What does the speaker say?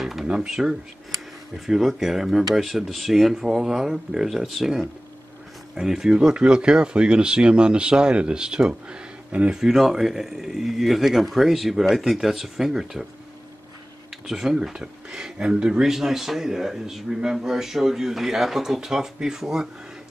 And I'm serious. If you look at it, remember I said the sand falls out of it? There's that sand. And if you look real careful, you're going to see them on the side of this too. And if you don't, you're going to think I'm crazy, but I think that's a fingertip. It's a fingertip. And the reason I say that is, remember I showed you the apical tuft before?